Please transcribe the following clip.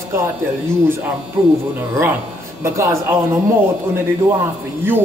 Kartel use and prove unu wrong. Because a unu mouth unu did want fi